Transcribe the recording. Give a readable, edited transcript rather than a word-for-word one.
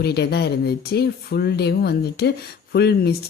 தான் இருந்துச்சு. ஃபுல் டேவும் வந்துட்டு ஃபுல் மிஸ்ட்.